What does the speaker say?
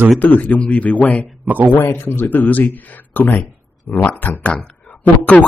Giới từ thì không đi với where, mà có where thì không giới từ cái gì. Câu này loại thẳng cẳng. Một câu.